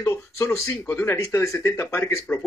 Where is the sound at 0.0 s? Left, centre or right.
Left.